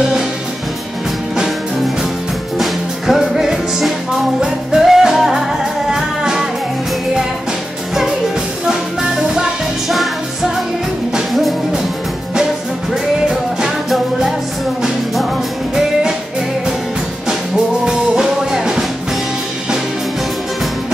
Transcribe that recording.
Courage in all weather. Yeah. Faith, no matter what they try and tell you, there's no greater and no lesser. Yeah. Oh, yeah.